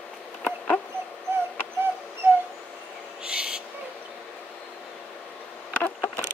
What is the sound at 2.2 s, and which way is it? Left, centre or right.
Dog, right.